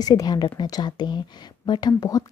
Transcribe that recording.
से ध्यान रखना चाहते हैं, बट हम बहुत।